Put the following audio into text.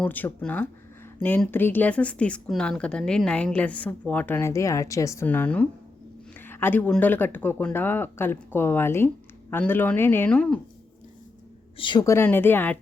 3 చొప్పున నేను 3 గ్లాసెస్ తీసుకున్నాను కదండి, 9 glasses of water అనేది యాడ్ చేస్తున్నాను. అది ఉండలు కట్టుకోకుండా కలుపుకోవాలి. అందులోనే నేను షుగర్ అనేది యాడ్.